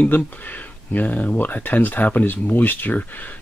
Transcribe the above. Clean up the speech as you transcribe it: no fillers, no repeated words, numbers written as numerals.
Them. What tends to happen is moisture